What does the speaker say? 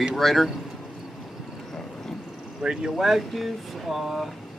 Beat writer. Radioactive.